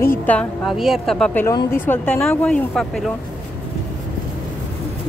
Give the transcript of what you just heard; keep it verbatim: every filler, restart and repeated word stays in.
Abierta, papelón disuelta en agua y un papelón.